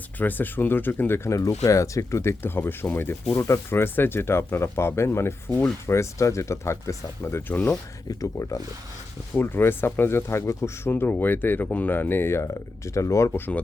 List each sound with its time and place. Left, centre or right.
0.2 s speech: left
3.3 s speech: left
8.2 s speech: left
9.4 s speech: left
10.9 s speech: left
13.3 s speech: left